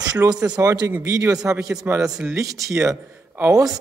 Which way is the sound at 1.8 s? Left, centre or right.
Right.